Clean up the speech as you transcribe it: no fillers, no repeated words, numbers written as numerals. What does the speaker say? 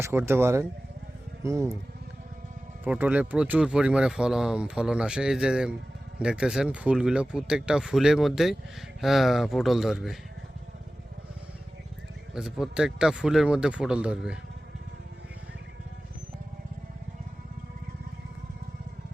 করতে পারেন। পটলে প্রচুর পরিমাণে ফলন আসে। এই যে দেখতেছেন ফুলগুলো, প্রত্যেকটা ফুলের মধ্যেই হ্যাঁ পটল ধরবে। প্রত্যেকটা ফুলের মধ্যে পটল ধরবে।